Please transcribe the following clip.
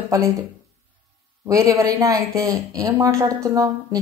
చెప్పలేదు. వేరెవరైనా అయితే ఏం మాట్లాడుతున్నావు?